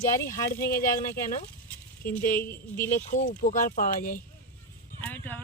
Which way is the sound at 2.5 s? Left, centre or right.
Centre.